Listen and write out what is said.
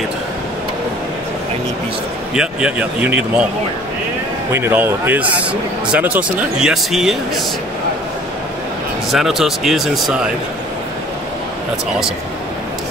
I need these three. Yeah. You need them all. We need all of them. Is Xanatos in there? Yes, he is. Xanatos is inside. That's awesome.